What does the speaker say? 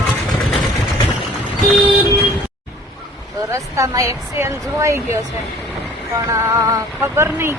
તો રસ્તામાં એક સેલ જોવાઈ ગયો છે, પણ ખબર નહીં.